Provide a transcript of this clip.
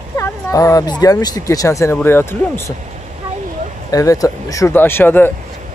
Aa, biz gelmiştik geçen sene buraya, hatırlıyor musun? Hayır. Evet, şurada aşağıda.